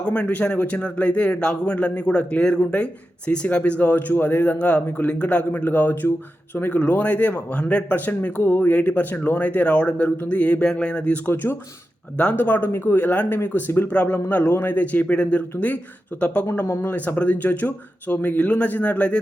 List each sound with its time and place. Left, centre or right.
0.0 s speech: centre
11.4 s a man's voice: left
12.1 s speech: left
12.7 s speech: left
13.0 s speech: left
13.8 s speech: left
16.6 s a man's voice: left
17.2 s speech: left